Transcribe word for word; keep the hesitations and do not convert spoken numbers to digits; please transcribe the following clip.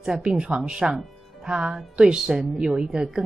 在病床上，他对神有一个更。